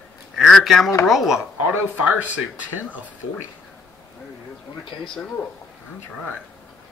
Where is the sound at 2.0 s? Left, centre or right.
Right.